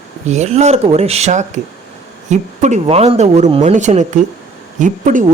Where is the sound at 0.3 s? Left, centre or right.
Right.